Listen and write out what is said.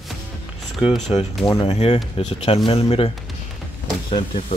Screw, so there's one right here. It's a 10 millimeter, and same thing for